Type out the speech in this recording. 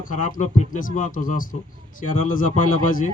खरा आपला फिटनेस महत्त्वाचा असतो, शरीराला जपायला पाहिजे.